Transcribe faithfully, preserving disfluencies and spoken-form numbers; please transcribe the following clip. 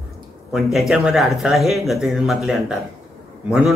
पण त्याच्यामध्ये अडथळा हे गतजन्मातले आणतात. म्हणून.